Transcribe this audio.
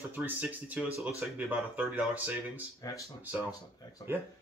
For $360 to us, it looks like it'd be about a $30 savings. Excellent. So, excellent. Yeah.